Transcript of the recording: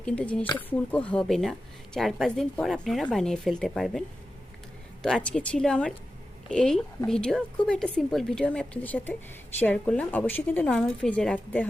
কিন্তু জিনিসটা ফুলকো হবে না। 4-5 দিন পর আপনারা বানিয়ে ফেলতে পারবেন। তো আজকে ছিল আমার এই ভিডিও, খুব একটা সিম্পল ভিডিও আমি আপনাদের সাথে শেয়ার করলাম। অবশ্যই কিন্তু নর্মাল ফ্রিজে রাখতে।